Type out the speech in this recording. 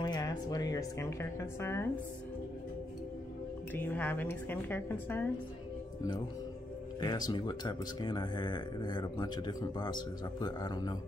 We asked, what are your skincare concerns? Do you have any skincare concerns? No. They asked me what type of skin I had, and I had a bunch of different boxes. I put, I don't know.